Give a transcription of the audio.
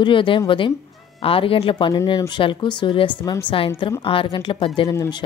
సూర్యోదయం ఉదయం 6:12, సూర్యాస్తమయం సాయంత్రం 6:18.